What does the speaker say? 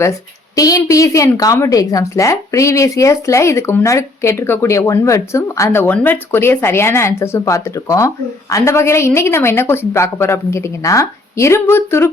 TNPSC and competitive எக்ஸாம்ஸ்ல previous இயர்ஸ்ல இதுக்கு முன்னாடி கேட்டிருக்கக்கூடிய ஒன் வேர்ட்ஸும் அந்த ஒன் வேர்ட்ஸ்க்குரிய சரியான ஆன்சர்ஸும் பார்த்துட்டு இருக்கோம். அந்த வகையில இன்னைக்கு நம்ம என்ன கொஸ்டின் பார்க்க போறோம் அப்படின்னு கேட்டீங்கன்னா, இரும்பு துரு.